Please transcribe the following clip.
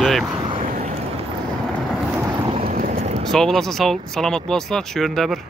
Ajoyib. Sog' bo'lasizlar, salomat bo'lasizlar. Shu yerda bir.